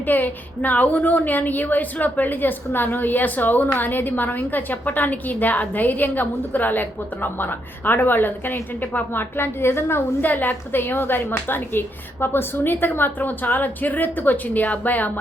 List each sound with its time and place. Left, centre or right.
0.1 s a woman's voice: left
10.2 s a woman's voice: left